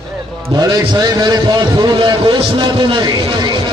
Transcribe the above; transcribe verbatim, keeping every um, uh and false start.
मालिक साहब मेरे पास फूल है, घोषणा तो नहीं।